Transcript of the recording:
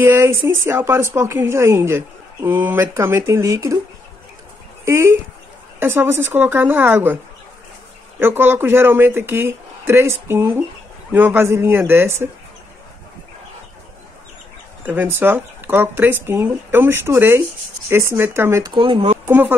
É essencial para os porquinhos da Índia. Um medicamento em líquido. E é só vocês colocar na água. Eu coloco geralmente aqui 3 pingos em uma vasilhinha dessa. Tá vendo só? Coloco 3 pingos. Eu misturei esse medicamento com limão. Como eu falei